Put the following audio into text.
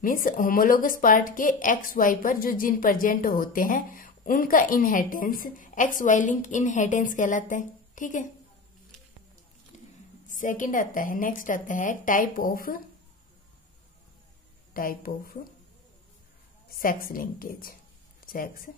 Means homologous part के XY पर जो जीन प्रेजेंट होते हैं उनका inheritance XY link inheritance कहलाता है, ठीक है। सेकंड आता है, नेक्स्ट आता है type of sex linkage, sex।